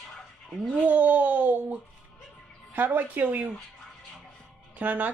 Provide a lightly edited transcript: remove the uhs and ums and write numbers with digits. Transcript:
Whoa! How do I kill you? Can I not?